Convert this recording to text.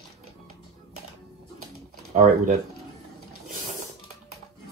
Alright, we're dead.